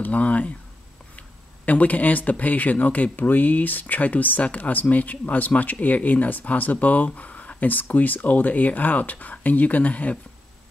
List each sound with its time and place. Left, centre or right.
0.0 s speech: left
1.7 s speech: left